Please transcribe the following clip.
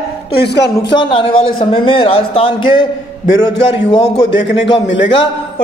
तो इसका नुकसान आने वाले समय में राजस्थान के बेरोजगार युवाओं को देखने को मिलेगा।